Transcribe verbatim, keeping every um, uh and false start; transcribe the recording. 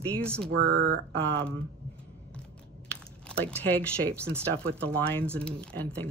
These were um, like tag shapes and stuff with the lines and, and things.